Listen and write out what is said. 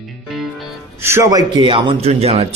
সবাইকে আমন্ত্রণ জানাচ্ছি।